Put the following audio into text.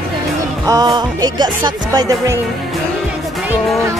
Oh, it got sucked by the rain. Oh.